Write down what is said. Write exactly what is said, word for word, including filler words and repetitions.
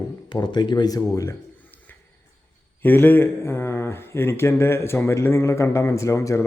പുറത്തേക്ക് പൈസ പോവില്ല. ഇതിൽ എനിക്ക് എന്റെ ചുമരിൽ നിങ്ങൾ കണ്ടാൽ മനസ്സിലാവും, ചെറുതാ.